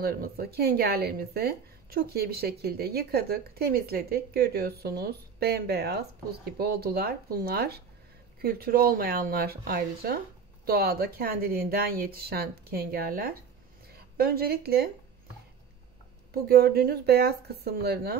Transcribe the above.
Kengerlerimizi çok iyi bir şekilde yıkadık, temizledik. Görüyorsunuz bembeyaz buz gibi oldular. Bunlar kültürü olmayanlar, ayrıca doğada kendiliğinden yetişen kengerler. Öncelikle bu gördüğünüz beyaz kısımlarına